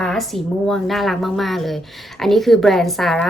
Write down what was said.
สีม่วงน่ารักมาก ๆ เลย อันนี้คือแบรนด์ Zara.